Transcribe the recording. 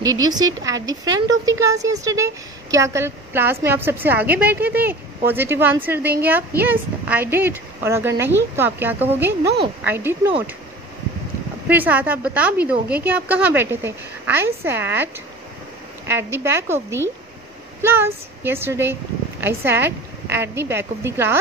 Did you sit at the front of the class yesterday? क्या कल class में आप सबसे आगे बैठे थे? पॉजिटिव आंसर देंगे आप, yes I did. और अगर नहीं तो आप क्या कहोगे? No I did not. फिर साथ आप बता भी दोगे कि आप कहाँ बैठे थे। I sat at the back of the class yesterday. I sat at the back of the class.